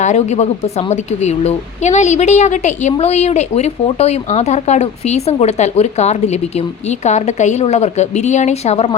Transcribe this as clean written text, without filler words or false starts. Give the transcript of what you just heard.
ആരോഗ്യവകുപ്പ് സമ്മതിക്കുകയുള്ളൂ. എന്നാൽ ഇവിടെയാകട്ടെ എംപ്ലോയിയുടെ ഒരു ഫോട്ടോയും ആധാർ കാർഡും ഫീസും കൊടുത്താൽ ഒരു കാർഡ് ലഭിക്കും. ഈ കാർഡ് കയ്യിലുള്ളവർക്ക് ബിരിയാണി, ഷവർമ,